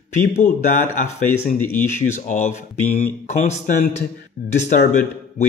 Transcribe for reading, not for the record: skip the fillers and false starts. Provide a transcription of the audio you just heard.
People that are facing the issues of being constant disturbed